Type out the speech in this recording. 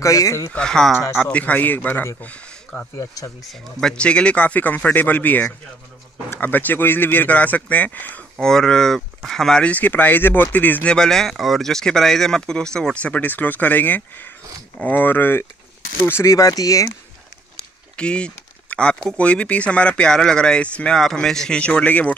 का ये, हाँ आप दिखाइए एक बार। आप देखो काफ़ी अच्छा पीस है, बच्चे के लिए काफ़ी कंफर्टेबल भी है, आप बच्चे को इजीली वियर करा सकते हैं। और हमारे जिसकी प्राइस है बहुत ही रीज़नेबल है, और जो इसके प्राइस है हम आपको दोस्तों व्हाट्सएप पर डिस्क्लोज़ करेंगे। और दूसरी बात ये कि आपको कोई भी पीस हमारा प्यारा लग रहा है इसमें, आप हमें स्क्रीनशॉट लेके।